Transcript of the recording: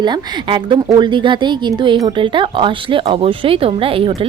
একদম ওল্ড দীঘাতেই কিন্তু এই হোটেলটা, আসলে অবশ্যই তোমরা এই হোটেলে।